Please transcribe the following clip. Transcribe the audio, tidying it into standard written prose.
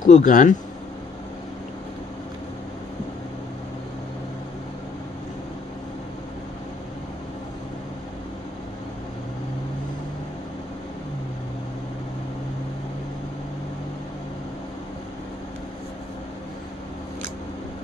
Glue gun.